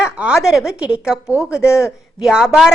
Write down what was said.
ஆதரவு கிடைக்க போகுது. வியாபார